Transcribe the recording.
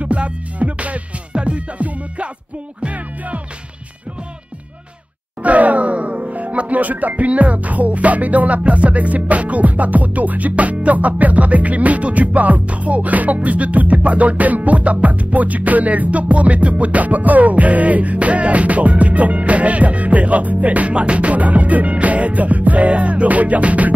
Je place une brève salutation me casse ponk. Maintenant je tape une intro, Fab est dans la place avec ses pincos. Pas trop tôt, j'ai pas de temps à perdre avec les mythos, tu parles trop. En plus de tout, t'es pas dans le tempo, t'as pas de peau, tu connais le topo, mais te tape oh. Hey, fais gaffe quand tu t'embêtes, l'erreur fait mal quand la mort te guette. Frère, ne regarde plus.